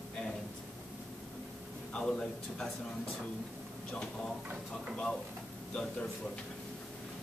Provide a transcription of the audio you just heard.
And I would like to pass it on to John Paul to talk about the third floor plan.